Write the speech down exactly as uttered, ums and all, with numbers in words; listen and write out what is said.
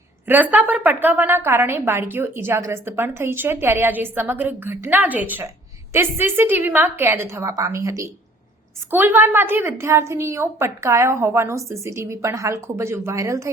રસ્તા પર પટકાવવાના કારણે બાળકીઓ ઈજાગ્રસ્ત પણ થઈ છે. ત્યારે આજે સમગ્ર ઘટના જે છે તે સીસીટીવીમાં કેદ થવા પામી હતી. સ્કૂલ વાનમાંથી વિદ્યાર્થીનીઓ પટકાયા હોવાનો સીસીટીવી પણ હાલ ખૂબ જ વાયરલ થઈ.